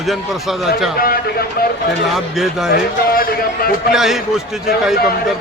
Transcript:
भोजन प्रसादाच्या ते लाभ घेत आहे. कुठल्याही गोष्टीची काही कमतरता.